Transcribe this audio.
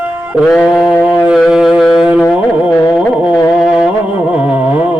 โอ้ยโน